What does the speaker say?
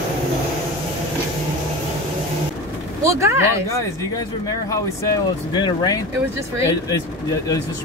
Well, guys. Well, guys, do you guys remember how we said it was going to rain? It was just rain? It was just